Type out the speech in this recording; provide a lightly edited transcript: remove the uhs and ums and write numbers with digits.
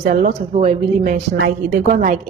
A lot of people were really mentioned, like they got like